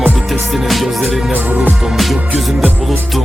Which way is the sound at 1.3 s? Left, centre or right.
Right.